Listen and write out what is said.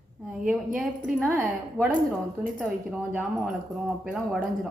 ஏன் எப்படின்னா உடஞ்சிரும். துணி துவைக்கிறோம், ஜாமான் விளக்குறோம், அப்போல்லாம் உடஞ்சிரும்.